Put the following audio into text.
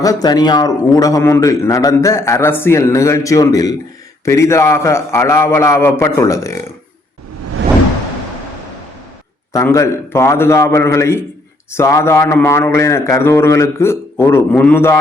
தனியார் ஊடகம் ஒன்றில் நடந்த அரசியல் நிகழ்ச்சி ஒன்றில் பெரிதாக அளவலாவப்பட்டுள்ளது. தங்கள் பாதுகாவலர்களை சாதாரண மாணவர்கள் என கருதுபவர்களுக்கு ஒரு முன்னுதாரண.